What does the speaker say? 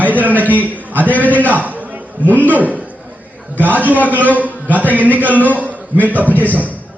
హైదరన్నకి, అదేవిధంగా ముందు గాజువాకలో గత ఎన్నికల్లో మేము తప్పు చేశాం.